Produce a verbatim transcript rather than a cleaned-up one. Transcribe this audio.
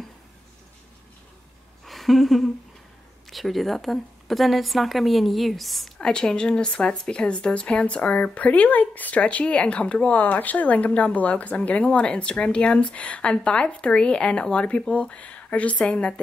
Should we do that then? But then it's not gonna be in use. I changed into sweats because those pants are pretty like stretchy and comfortable. I'll actually link them down below because I'm getting a lot of Instagram D Ms. I'm five three and a lot of people are just saying that they